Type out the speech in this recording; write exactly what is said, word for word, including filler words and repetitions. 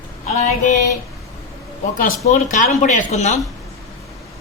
అలాగే ఒక స్పూన్ కారం పొడి వేసుకుందాం.